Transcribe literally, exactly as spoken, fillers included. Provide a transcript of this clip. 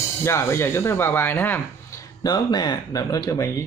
Rồi bây giờ chúng ta vào bài nè ha. Nước nè, đọc nước cho bạn.